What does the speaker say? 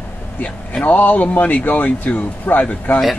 Yeah, and all the money going to private contractors.